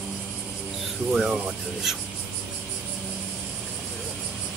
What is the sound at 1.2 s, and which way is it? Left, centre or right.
Speech, centre.